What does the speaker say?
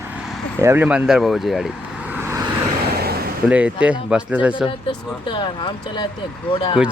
हे आपली मंदार भाऊची गाडी. तुला येते बसल्यास असं? स्कूटर हम चलाते घोड़ा. कुछ.